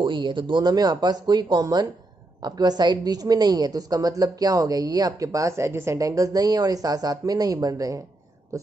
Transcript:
है, तो दोनों में आपके पास कोई कॉमन आपके पास साइड बीच में नहीं है, तो इसका मतलब क्या हो गया, ये आपके पास एडजेसेंट एंगल्स नहीं है और ये साथ साथ में नहीं बन रहे हैं। तो।